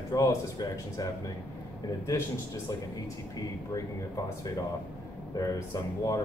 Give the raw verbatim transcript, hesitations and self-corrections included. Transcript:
Hydrolysis reactions happening. In addition to just like an A T P breaking the phosphate off, there's some water.